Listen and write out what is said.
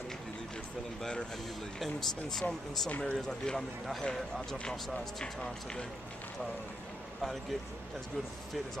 Do you leave here feeling better? How do you leave? In some areas I did. I mean, I jumped off sides 2 times today. I didn't get as good a fit as